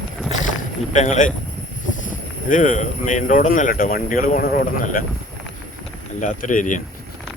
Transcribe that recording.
ഇപ്പം ഞങ്ങൾ ഇത് മെയിൻ റോഡൊന്നുമല്ല കേട്ടോ, വണ്ടികൾ പോണ റോഡൊന്നുമല്ല, അല്ലാത്തൊരു ഏരിയയാണ്.